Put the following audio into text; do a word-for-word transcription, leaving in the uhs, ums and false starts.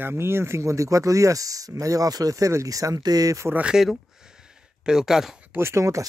A mí en cincuenta y cuatro días me ha llegado a florecer el guisante forrajero, pero claro, puesto en otras